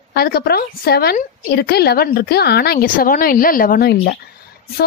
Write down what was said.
அதுக்கப்புறம் 7 இருக்குது, 11 இருக்குது. ஆனால் இங்கே 7உம் இல்லை, 11உம் இல்லை. ஸோ